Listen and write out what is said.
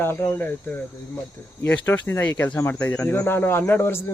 All-round ಐತೆ, ಇದು ಮಾಡ್ತೀವಿ. ಎಷ್ಟು ವರ್ಷದಿಂದ ಈ ಕೆಲಸ ಮಾಡ್ತಾ ಇದ್ದೀರಾ? ಇದು ನಾನು 12 ವರ್ಷದಿಂದ.